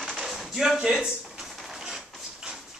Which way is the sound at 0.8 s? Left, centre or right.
Centre.